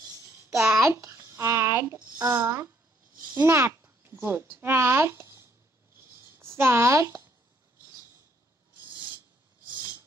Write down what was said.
Cat had a nap. Good. Rat sat.